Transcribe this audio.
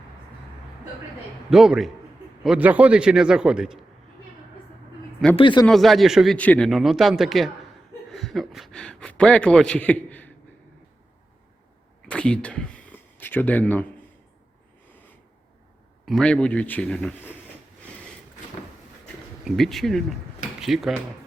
Добрий день. Добрий. От заходить чи не заходить? Написано ззаді, що відчинено, ну там таке в пекло чи вхід щоденно. Має бути відчинено. Відчинено. Цікаво.